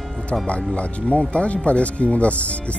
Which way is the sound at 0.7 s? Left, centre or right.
Left.